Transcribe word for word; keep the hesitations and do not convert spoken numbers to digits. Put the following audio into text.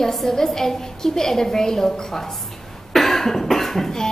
Your service and keep it at a very low cost.